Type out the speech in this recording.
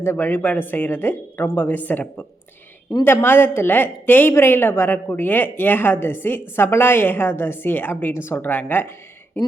வழிபாடு செய்கிறது ரொம்பவே சிறப்பு. இந்த மாதத்தில் தேய்பிரையில் வரக்கூடிய ஏகாதசி சபலா ஏகாதசி அப்படின்னு சொல்கிறாங்க.